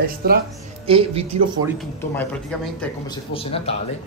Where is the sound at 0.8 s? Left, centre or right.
Centre.